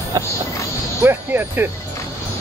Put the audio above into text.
고양이한테.